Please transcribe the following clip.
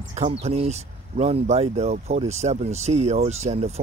Companies run by the 47 CEOs and